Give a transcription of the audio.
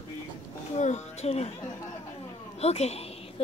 Okay.